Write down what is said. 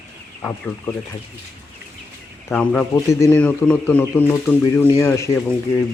Upload করে থাকি। তা আমরা প্রতিদিনই নতুনত্ব নতুন নতুন ভিডিও নিয়ে আসি এবং কি।